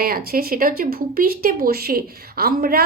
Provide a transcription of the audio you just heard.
আছে, সেটা হচ্ছে ভূপৃষ্ঠে বসে আমরা।